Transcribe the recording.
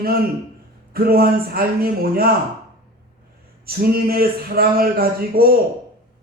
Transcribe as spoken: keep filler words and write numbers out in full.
그러한 삶이 뭐냐? 주님의 사랑을 가지고.